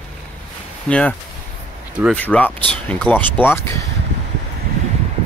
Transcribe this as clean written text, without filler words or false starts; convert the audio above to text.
Yeah, the roof's wrapped in gloss black.